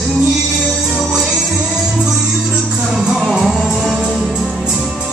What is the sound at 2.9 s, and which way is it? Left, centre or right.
Music, centre.